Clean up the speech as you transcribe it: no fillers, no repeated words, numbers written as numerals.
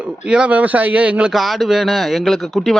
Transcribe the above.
இள விவசாயிகள் எங்களுக்கு ஆடு வேணும், எங்களுக்கு குட்டி.